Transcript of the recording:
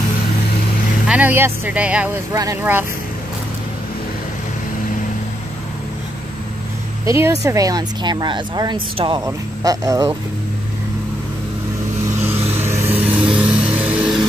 I know yesterday I was running rough. Video surveillance cameras are installed. Uh-oh.